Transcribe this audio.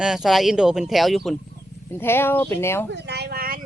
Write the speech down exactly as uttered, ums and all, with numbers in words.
เออสาหร่ายอินโดเป็นแถวอยู่พุ่นเป็นแถวเป็นแนว พืชรายวัน